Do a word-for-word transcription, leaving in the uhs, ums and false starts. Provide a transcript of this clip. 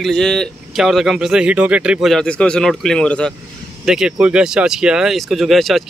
लीजिए क्या होता है, कंप्रेसर हीट होकर ट्रिप हो जाता है, इसको वजह से not cooling हो रहा था। देखिए कोई गैस चार्ज किया है, इसको जो गैस चार्ज।